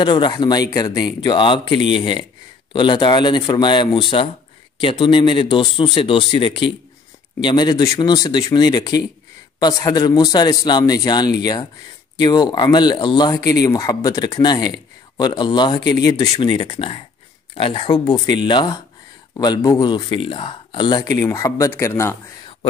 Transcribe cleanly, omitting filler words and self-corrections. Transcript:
तरफ रहनुमाई कर दें जो आपके लिए है। तो अल्लाह ताला ने फरमाया, मूसा क्या तूने मेरे दोस्तों से दोस्ती रखी या मेरे दुश्मनों से दुश्मनी रखी? बस हज़रत मूसा अलैहिस्सलाम ने जान लिया कि वो अमल अल्लाह के लिए मोहब्बत रखना है और अल्लाह के लिए दुश्मनी रखना है। अल-हुब्बु फिल्लाह वल-बुग़्ज़ु फिल्लाह, अल्लाह के लिए मोहब्बत करना। और